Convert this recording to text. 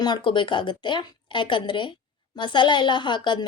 ಮಾಡ್ಕೋಬೇಕಾಗುತ್ತೆ. ಯಾಕಂದರೆ ಮಸಾಲ ಎಲ್ಲ ಹಾಕಾದ್ಮೇಲೆ.